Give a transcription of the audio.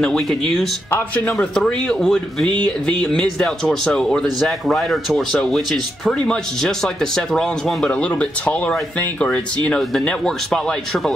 That we could use. Option number 3 would be the Mizdow torso or the Zack Ryder torso, which is pretty much just like the Seth Rollins one, but a little bit taller, I think, or it's, you know, the Network Spotlight Triple